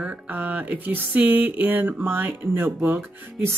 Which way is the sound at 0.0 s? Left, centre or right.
Right.